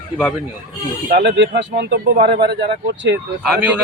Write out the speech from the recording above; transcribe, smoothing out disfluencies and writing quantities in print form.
কিভাবে নিয়ন্ত্রণ করবে। তাহলে বেফাস মন্তব্য বারে বারে যারা করছে, তো আমি।